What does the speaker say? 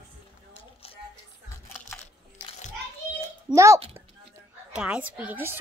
Nope. Guys, we just.